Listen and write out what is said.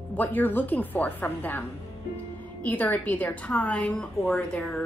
What you're looking for from them. Either it be their time or their